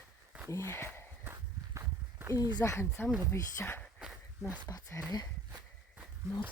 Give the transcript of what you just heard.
I zachęcam do wyjścia na spacery.